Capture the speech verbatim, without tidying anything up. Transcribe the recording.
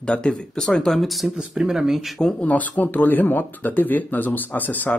da T V. Pessoal, então é muito simples. Primeiramente, com o nosso controle remoto da T V, nós vamos acessar